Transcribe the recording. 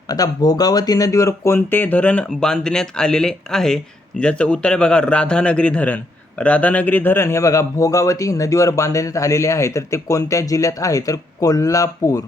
आता भोगावती नदीवर कोणते धरण बांधण्यात आलेले आहे? ज्याचं उत्तर आहे बघा राधानगरी धरण. राधानगरी धरण हे बघा भोगावती नदीवर बांधण्यात आलेले आहे. तर ते कोणत्या जिल्ह्यात आहे? तर कोल्हापूर.